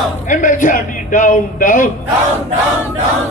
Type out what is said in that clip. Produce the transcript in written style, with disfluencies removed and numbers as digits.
MHRD down down.